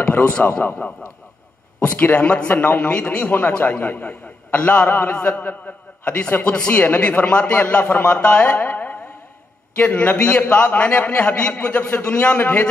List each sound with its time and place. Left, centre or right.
0.0 s a man's voice: left
2.1 s a man's voice: left
3.3 s a man's voice: left